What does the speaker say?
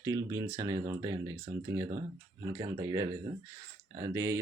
Steel beans అనేది ఉంటాయండి. Something ఏదో మనకి అంత ఐడియా లేదు. అది.